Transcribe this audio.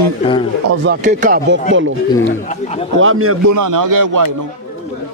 Ọza ke ka bọ kpọlọ. Wa miẹn ẹgbo na nẹ, ọ ghẹ wa nọ.